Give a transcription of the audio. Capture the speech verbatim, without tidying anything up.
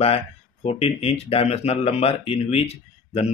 By fourteen inch dimensional lumber in which the.